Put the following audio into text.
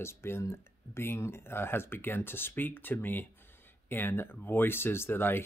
Has begun to speak to me in voices that I